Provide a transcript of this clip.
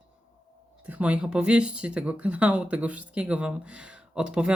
tych moich opowieści, tego kanału, tego wszystkiego Wam odpowiada.